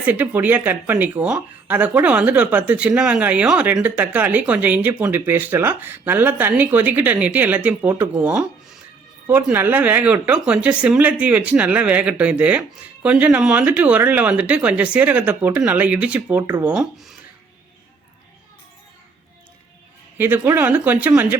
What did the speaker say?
சிட்டு பொடியாக கட் பண்ணிக்குவோம். அதை கூட வந்துட்டு ஒரு 10 சின்ன வெங்காயம், 2 தக்காளி, கொஞ்சம் இஞ்சி பூண்டு பேஸ்ட்டெல்லாம் நல்லா தண்ணி கொதிக்கிட்ட நீட்டி எல்லாத்தையும் போட்டுக்குவோம். போட்டு நல்லா வேக விட்டோம். கொஞ்சம் சிம்மில் தீ வச்சு நல்லா வேகட்டும். இது கொஞ்சம் நம்ம வந்துட்டு உரலில் வந்துட்டு கொஞ்சம் சீரகத்தை போட்டு நல்லா இடித்து போட்டுருவோம். இது கூட வந்து கொஞ்சம் மஞ்சள்.